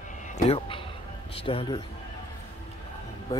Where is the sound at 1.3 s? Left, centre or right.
Centre.